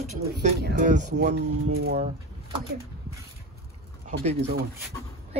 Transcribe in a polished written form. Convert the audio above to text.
I think there's one more. Oh, here. How big is that one?